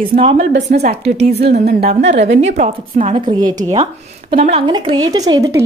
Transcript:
Normal business ആക്ടിവിറ്റീസിൽ നിന്നുണ്ടാവുന്ന revenue profits നിന്നാണ് create ചെയ്യുക. അപ്പോൾ നമ്മൾ അങ്ങനെ ക്രിയേറ്റ് ചെയ്തിട്ടില്ല.